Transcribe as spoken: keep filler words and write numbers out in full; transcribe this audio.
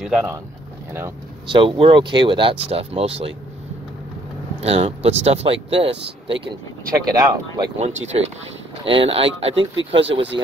Do that on, you know. So we're okay with that stuff mostly. Uh, but stuff like this, they can check it out, like one, two, three. And I, I think because it was the